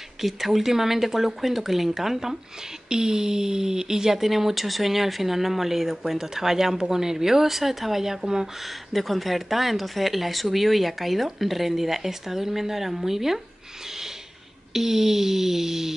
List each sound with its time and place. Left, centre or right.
0.2 s speech: centre
2.9 s speech: right
8.9 s speech: centre
14.7 s speech: centre